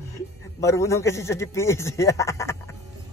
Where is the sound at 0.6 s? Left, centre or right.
Centre.